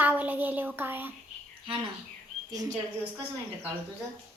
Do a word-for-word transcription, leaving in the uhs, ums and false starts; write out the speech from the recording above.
गावाला गेले हो काळ्या. हा ना, तीन चार दिवस कसं होईल रे काळू तुझं?